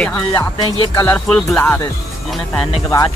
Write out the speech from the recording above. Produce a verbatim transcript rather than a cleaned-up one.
मिल जाते हैं ये कलरफुल ग्लासेस, जिन्हें पहनने के बाद।